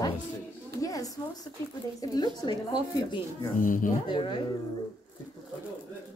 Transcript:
Yes, most of people they say. It looks like coffee beans. Yeah, right?